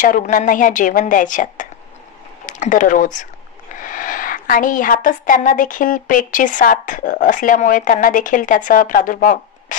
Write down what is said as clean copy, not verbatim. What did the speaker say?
रुग्णांना ह्या जेवण द्यायच्यात दररोज. आणि ह्यातच त्यांना देखील प्लेगची साथ असल्यामुळे त्यांना देखील त्याचा प्रादुर्भाव.